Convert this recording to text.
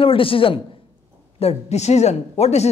Decision. The decision, what decision?